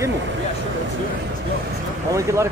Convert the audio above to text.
Give me. Yeah, sure. Let's do it. Let's go. Let's go. I want to get a lot of.